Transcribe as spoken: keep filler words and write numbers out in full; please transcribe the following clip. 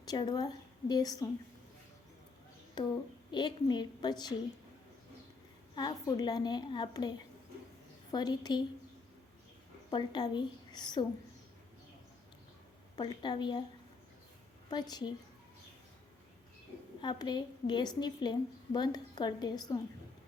ચડવા દેશું. તો એક મિનિટ પછી આ ફુડલાને આપણે ફરીથી પલટાવીશું. પલટાવ્યા પછી આપણે ગેસની ફ્લેમ બંધ કરી દઈશું.